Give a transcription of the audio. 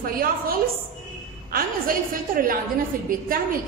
رفيعة خالص، عامله زي الفلتر اللي عندنا في البيت. تعمل.